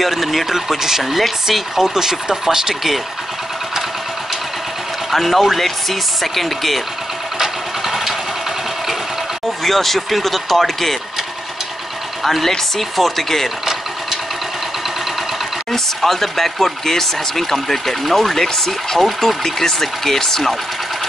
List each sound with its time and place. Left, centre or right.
0.0 s speech: centre
2.0 s speech: centre
5.1 s speech: centre
7.3 s vehicle: centre
9.6 s speech: centre
12.2 s speech: centre
15.7 s speech: centre